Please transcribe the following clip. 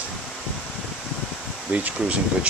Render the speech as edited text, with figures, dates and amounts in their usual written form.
Beach cruising good.